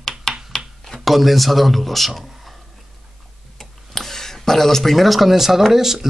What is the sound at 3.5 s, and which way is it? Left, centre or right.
Tick-tock, centre.